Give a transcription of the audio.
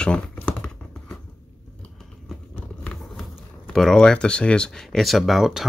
But all I have to say is it's about time.